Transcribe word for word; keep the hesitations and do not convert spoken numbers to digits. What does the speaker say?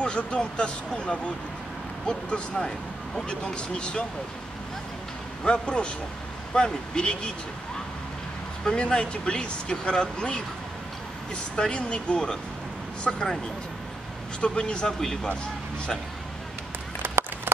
Же дом тоску наводит, будто знает, будет он снесен. Вы о прошлом память берегите, вспоминайте близких и родных, и старинный город сохраните, чтобы не забыли вас самих.